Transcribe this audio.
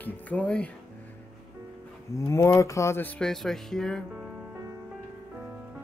Keep going. More closet space right here.